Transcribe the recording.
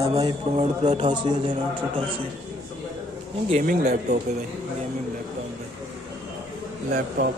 भाई, प्रमाण 88,888। ये गेमिंग लैपटॉप है भाई, गेमिंग लैपटॉप है, लैपटॉप।